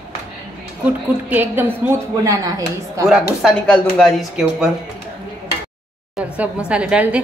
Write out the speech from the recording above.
कुट कुट के एकदम स्मूथ बनाना है इसका। पूरा गुस्सा निकाल दूंगा आज इसके ऊपर। सब मसाले डाल दे।